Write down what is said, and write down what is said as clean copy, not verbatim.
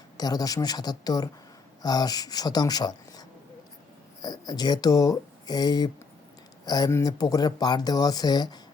13.77 শতাংশ। যেহেতু এই পুকুরের পাড় দেওয়া আছে।